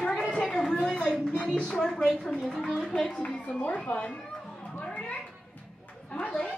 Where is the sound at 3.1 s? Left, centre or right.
Left.